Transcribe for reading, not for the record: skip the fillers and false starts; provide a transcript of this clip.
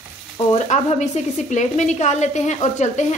और अब हम इसे किसी प्लेट में निकाल लेते हैं और चलते हैं।